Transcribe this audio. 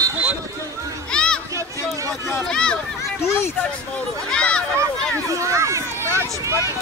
Tell you what you have to do. Do it. If you